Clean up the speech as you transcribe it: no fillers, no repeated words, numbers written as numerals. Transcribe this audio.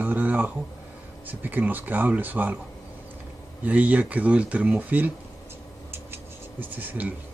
De abajo se piquen los cables o algo. Y ahí ya quedó el termofil. Este es el